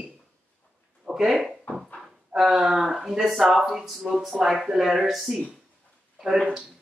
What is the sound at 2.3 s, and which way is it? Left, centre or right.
Speech, centre.